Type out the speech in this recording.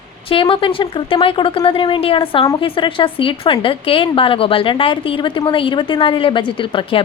ക്ഷേമ പെൻഷൻ കൃത്യമായി കൊടുക്കുന്നതിനു വേണ്ടിയാണ് സാമൂഹ്യ സുരക്ഷാ seed fund KN Balagopal 2023-24 ബജറ്റിൽ പ്രഖ്യാപിച്ചത്.